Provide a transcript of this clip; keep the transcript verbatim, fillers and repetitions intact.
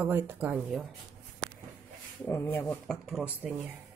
Тканью. У меня вот от простыни.